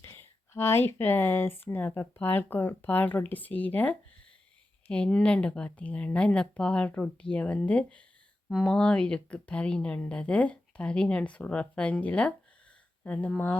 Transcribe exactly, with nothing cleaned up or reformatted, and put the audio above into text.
Hi friends, நான் இப்போ பால் கொ பால் ரொட்டி செய்கிறேன். என்னென்னு பார்த்தீங்கன்னா, இந்த பால் ரொட்டியை வந்து மாவு இருக்குது, பரினண்டது, பரினன்னு சொல்கிற ஃப்ரெஞ்சில் அந்த மாவு.